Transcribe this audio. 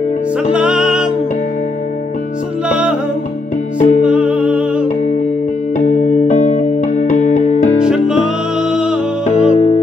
Salam, salam, salam. Shalom.